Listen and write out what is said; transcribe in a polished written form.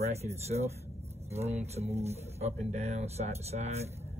Bracket itself, room to move up and down, side to side.